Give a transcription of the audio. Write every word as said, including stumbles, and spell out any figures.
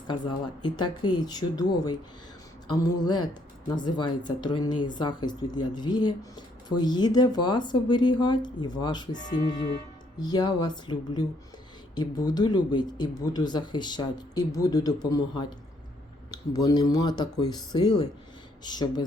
Сказала. І такий чудовий амулет, називається тройний захист від Ядвіги, поїде вас оберігать і вашу сім'ю. Я вас люблю і буду любити, і буду захищати, і буду допомагати. Бо нема такої сили, щоб.